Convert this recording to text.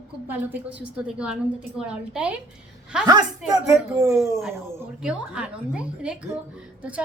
খুব ভালো থেকো, সুস্থ থেকো, আনন্দে থেকো, আর অল টাইম হাসতে থেকো। আর অপরকেও আনন্দে রেখো। তো।